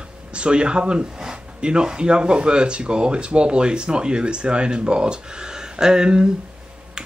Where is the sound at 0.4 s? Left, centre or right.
Right.